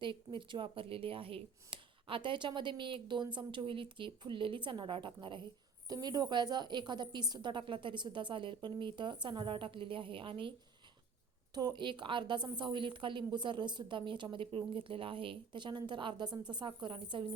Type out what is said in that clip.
एक मिरची वापरलेली आहे. आता याच्यामध्ये मी 1-2 चमचे होईल इतकी फुललेली चणा डाळ टाकणार आहे. तुम्ही ढोकळ्याचा एखादा पीससुद्धा टाकला तरीसुद्धा चालेल, पण मी इथं चणा डाळ टाकलेली आहे. आणि एक अर्धा चमचा होईल इतका लिंबूचा रससुद्धा मी याच्यामध्ये पिळून घेतलेला आहे. त्याच्यानंतर अर्धा चमचा साखर आणि चवीनुसार.